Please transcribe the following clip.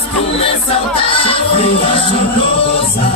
Tumesaltar.